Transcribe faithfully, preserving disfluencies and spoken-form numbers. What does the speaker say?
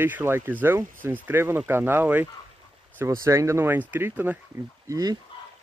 Deixa o likezão, se inscreva no canal aí, se você ainda não é inscrito, né? E